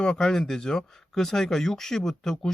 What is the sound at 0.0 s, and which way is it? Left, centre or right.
Speech, centre.